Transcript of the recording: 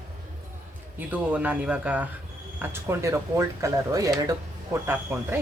ಇದು ನಾನಿವಾಗ ಹಚ್ಕೊಂಡಿರೋ gold colour ಎರಡು ಕೋಟ್ ಹಾಕ್ಕೊಂಡ್ರೆ.